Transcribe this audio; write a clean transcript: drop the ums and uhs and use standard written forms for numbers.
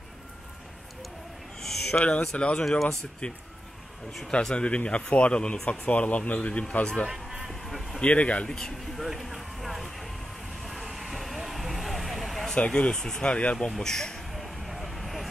Şöyle mesela az önce bahsettiğim, yani şu tersane dediğim yani fuar alanı, ufak fuar alanları dediğim tarzda bir yere geldik. Mesela görüyorsunuz her yer bomboş.